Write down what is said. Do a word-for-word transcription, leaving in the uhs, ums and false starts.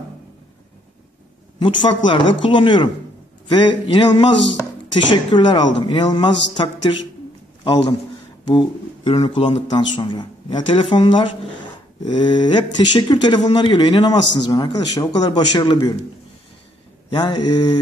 Mutfaklarda kullanıyorum. Ve inanılmaz teşekkürler aldım. İnanılmaz takdir aldım bu ürünü kullandıktan sonra. Ya telefonlar e, hep teşekkür telefonları geliyor. İnanamazsınız ben arkadaşlar. O kadar başarılı bir ürün. Yani e,